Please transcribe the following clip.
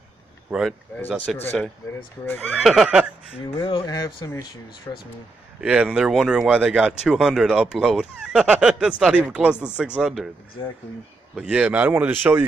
Right? Is that safe to say? That is correct. You will have some issues, trust me. Yeah, and they're wondering why they got 200 upload. That's not even close to 600. Exactly. But yeah, man, I wanted to show you.